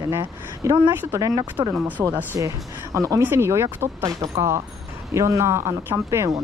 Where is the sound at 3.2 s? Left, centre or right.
Right.